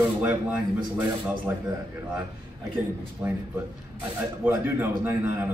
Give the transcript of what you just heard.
To the layup line, you miss a layup. I was like that. You know, I can't even explain it. But what I do know is 99 out of